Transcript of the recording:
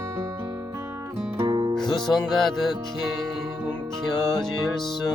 후손 가득히 움켜쥘 수.